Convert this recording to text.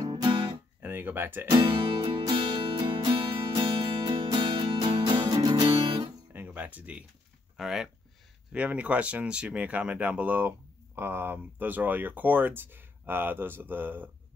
And then you go back to A. And go back to D. All right. If you have any questions, shoot me a comment down below. Those are all your chords. Those are the